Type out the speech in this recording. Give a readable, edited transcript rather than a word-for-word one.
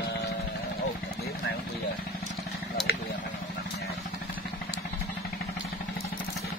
Ô, thằng Biếu hôm nay uống bia rồi. Uống bia hay ngồi nằm nhà.